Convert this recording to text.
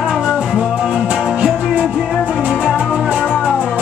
Telephone, can you hear me now?